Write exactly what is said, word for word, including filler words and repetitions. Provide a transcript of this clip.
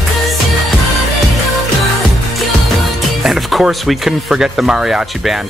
And of course, we couldn't forget the mariachi band.